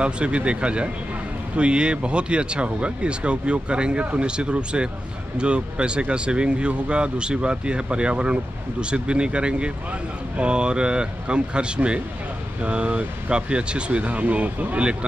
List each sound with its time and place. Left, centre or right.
0.0 s speech: right